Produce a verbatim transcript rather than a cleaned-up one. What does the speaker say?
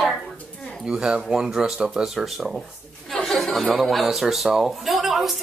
You have one dressed up as herself. Another one as herself. No, no, I was.